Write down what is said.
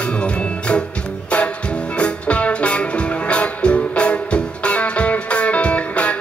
No.